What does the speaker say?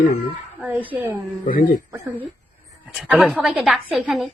ওই সে প্রসেনজিৎ। প্রসেনজিৎ। আচ্ছা, এখন সবাইকে ডাকছে এখানে।